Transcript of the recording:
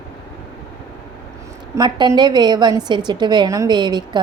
മട്ടന്റെ wave അനുസരിച്ചിട്ട് വേണം വേവിക്കാൻ.